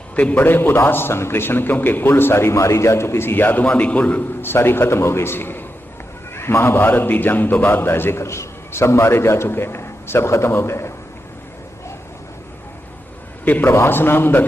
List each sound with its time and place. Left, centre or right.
0.2 s a man's voice: left
0.4 s a man's voice: left
4.4 s a man's voice: left
13.4 s a man's voice: left
13.7 s a man's voice: left